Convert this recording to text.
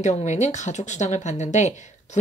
경우에는 가족수당을 받는데.